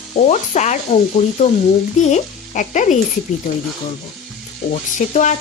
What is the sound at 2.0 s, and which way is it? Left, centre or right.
Frying, left.